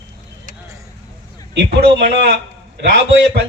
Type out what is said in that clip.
ఇప్పుడు మన రాబోయే.